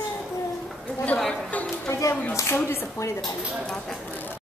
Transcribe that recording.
My dad would be so disappointed that I forgot that one.